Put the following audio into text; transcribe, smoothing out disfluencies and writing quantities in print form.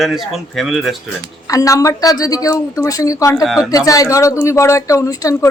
Spoon family restaurant. আর নাম্বারটা যদি কেউ তোমার সঙ্গে কন্ট্যাক্ট করতে চায়, ধরো তুমি বড় একটা অনুষ্ঠান।